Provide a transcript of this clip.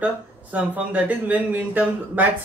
Sum form, that is when min term max.